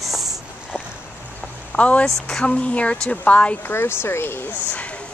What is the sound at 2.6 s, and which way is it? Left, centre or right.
Speech, left.